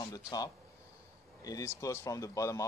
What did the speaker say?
From the top. It is closed from the bottom up.